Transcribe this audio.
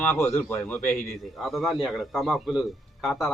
આખું હજુ ભયમાં પહેરી દીધી. આ તો ના નીકળે તમાકુ પેલું ખાતા.